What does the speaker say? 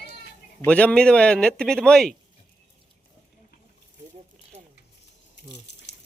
భుజం మీద, నెత్తి మీద మోయ్.